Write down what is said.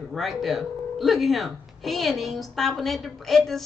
Right there. Look at him. He ain't even stopping at the